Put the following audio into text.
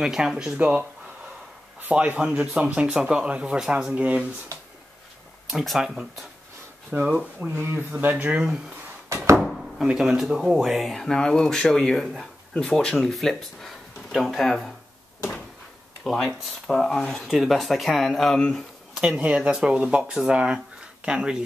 Account which has got 500 something, so I've got like over 1,000 games. Excitement. So we leave the bedroom and we come into the hallway. Now I will show you, unfortunately Flipz don't have lights, but I do the best I can. In here, that's where all the boxes are. Can't really